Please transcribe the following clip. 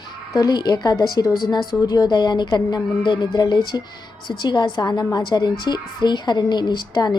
తొలి ఏకాదశి రోజున సూర్యోదయానికన్నా ముందే నిద్రలేచి శుచిగా స్నానమాచరించి శ్రీహరిని నిష్ఠా.